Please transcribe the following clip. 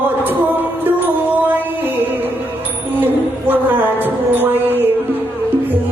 ชมด้วย นึกว่าช่วย